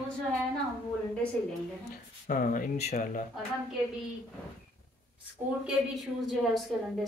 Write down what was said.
जो है ना वो लंडे से ही लेंगे ना। हाँ इंशाल्लाह। और हम के भी स्कूल के भी शूज़ जो है उसके लंडे।